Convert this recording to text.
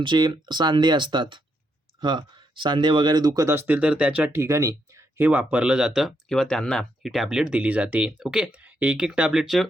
तुमचे सांधे असतात, हां, सांधे वगैरे दुखत असतील तर त्याच्या ठिकाणी हे वापरलं जातं किंवा त्यांना ही टॅबलेट दिली जाते. ओके, एक एक टॅबलेटचे.